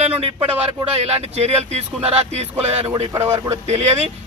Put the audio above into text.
నుండి ఇప్పటి వరకు కూడా ఎలాంటి చర్యలు తీసుకున్నారా తీసుకోలేదని కూడా ఇప్పటి వరకు కూడా తెలియదు.